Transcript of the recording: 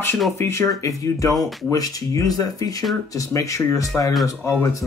Optional feature, if you don't wish to use that feature, just make sure your slider is all the way to